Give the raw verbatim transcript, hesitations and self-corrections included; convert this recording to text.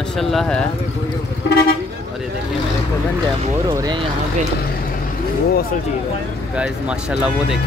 माशाल्लाह है। और ये देखिए मेरे कज़न जो है बोर हो रहे हैं यहाँ पे, वो असल चीज़ है गाइस माशाल्लाह। वो देखें।